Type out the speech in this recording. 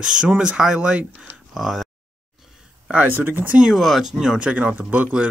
Assume is Hilight. Alright, so to continue, you know, checking out the booklet,